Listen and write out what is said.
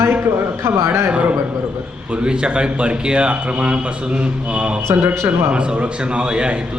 हा एक अख्खा वाडा आहे, बरोबर बरोबर. पूर्वीच्या काळी परकीय आक्रमणापासून संरक्षण व्हावं. संरक्षण व्हावं या हेतू.